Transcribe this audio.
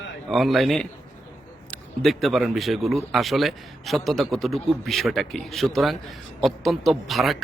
অনলাইনে দেখতে পারেন বিষয়গুলোর আসলে সত্যতা কতটুকু, বিষয়টা কি। সুতরাং অত্যন্ত।